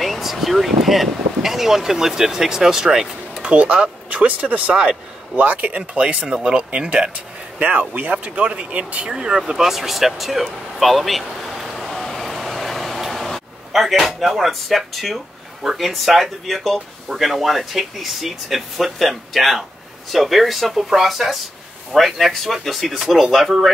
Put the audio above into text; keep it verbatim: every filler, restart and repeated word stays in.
Main security pin. Anyone can lift it. It takes no strength. Pull up, twist to the side, lock it in place in the little indent. Now, we have to go to the interior of the bus for step two. Follow me. All right, guys, now we're on step two. We're inside the vehicle. We're gonna wanna take these seats and flip them down. So very simple process. Right next to it, you'll see this little lever right